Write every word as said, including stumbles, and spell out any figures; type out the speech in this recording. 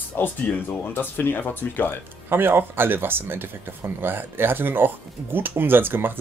Ausdealen so. Und das finde ich einfach ziemlich geil. Haben ja auch alle was im Endeffekt davon. Weil er hatte nun auch gut Umsatz gemacht.